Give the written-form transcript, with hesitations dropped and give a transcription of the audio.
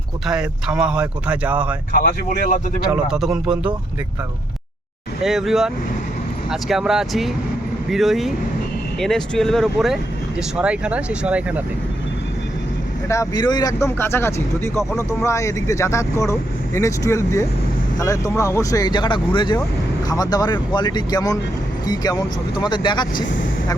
কোথায় থামা হয়, কোথায় যাওয়া হয়। খালাসি বলিয়া লজ্জা দিবেন। চলো ততক্ষণ পর্যন্ত দেখতে থাকো। হে এভরিওয়ান, আজকে আমরা আছি বিরোহী NH 12-এর ওপরে যে সরাইখানা, সেই সরাইখানাতে। এটা বিরোহীর একদম কাছাকাছি। যদি কখনো তোমরা এদিক দিয়ে যাতায়াত করো NH 12 দিয়ে, তাহলে তোমরা অবশ্যই এই জায়গাটা ঘুরে যেও। খাবার দাবারের কোয়ালিটি কেমন, কি কেমন সবই তোমাদের দেখাচ্ছি।